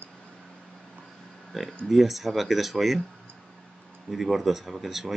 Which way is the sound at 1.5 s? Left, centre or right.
Centre.